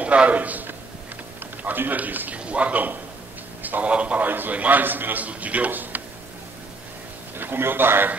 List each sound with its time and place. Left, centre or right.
0.0 s a man's voice: centre
7.3 s a man's voice: right